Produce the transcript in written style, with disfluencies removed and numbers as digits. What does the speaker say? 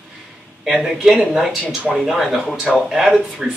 And again in 1929, the hotel added 3